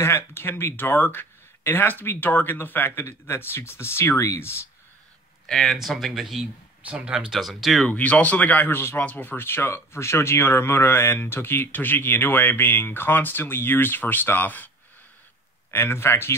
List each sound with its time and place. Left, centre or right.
0.0 s speech: left
5.5 s speech: centre
6.8 s speech: centre
7.3 s speech: centre
7.9 s speech: left
15.7 s speech: left